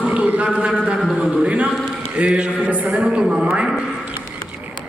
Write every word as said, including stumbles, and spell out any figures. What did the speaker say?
אותו דק דק דק במנדולינה, אנחנו נסנן אותו מהמים.